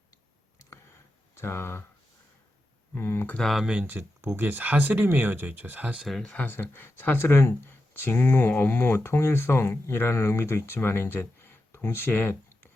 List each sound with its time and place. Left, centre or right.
1.4 s speech: left
2.9 s speech: left
3.3 s speech: centre
3.6 s speech: centre
3.8 s speech: right
6.2 s speech: centre